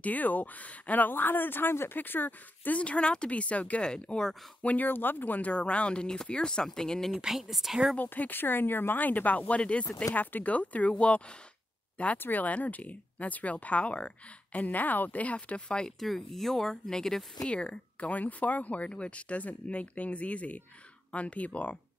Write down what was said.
do. And a lot of the times that picture doesn't turn out to be so good. Or when your loved ones are around and you fear something and then you paint this terrible picture in your mind about what it is that they have to go through. Well, that's real energy. That's real power. And now they have to fight through your negative fear going forward, which doesn't make things easy on people.